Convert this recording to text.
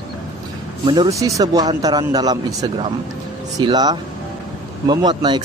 Menerusi sebuah hantaran dalam Instagram, Shila memuat naik.